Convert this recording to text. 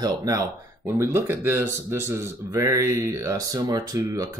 Help. Now, when we look at this, this is very similar to a